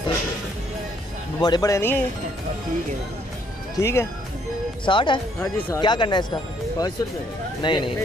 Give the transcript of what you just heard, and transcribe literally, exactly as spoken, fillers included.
बड़े बड़े नहीं है ये? ठीक है। ठीक है, साठ है। हाँ जी, साठ। क्या करना है इसका? पाँच सौ रुपये। नहीं नहीं।